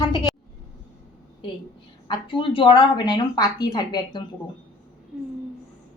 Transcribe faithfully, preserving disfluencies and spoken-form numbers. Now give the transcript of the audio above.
থেকে এই আর চুল জড়া হবে না, এরকম পাতিয়ে থাকবে একদম পুরো। হুম।